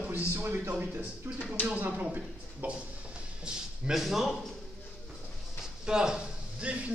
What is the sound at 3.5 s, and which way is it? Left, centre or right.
Speech, centre.